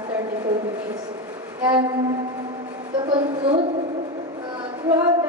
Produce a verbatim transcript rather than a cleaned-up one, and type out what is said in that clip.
thirty-two minutes. And to conclude, uh, throughout